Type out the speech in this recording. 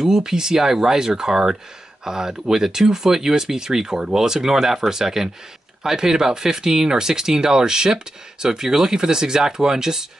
Dual PCI riser card with a 2-foot USB 3 cord. Well, let's ignore that for a second. I paid about $15 or $16 shipped. So if you're looking for this exact one, just